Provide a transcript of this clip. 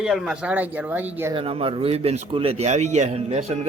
રિયલમાં 11:30 વાગી ગયા છે અને અમારા રૂહીબેન સ્કૂલેથી આવી ગયા છે અને લેસન.